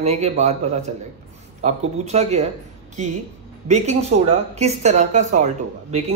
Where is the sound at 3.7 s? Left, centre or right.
Centre.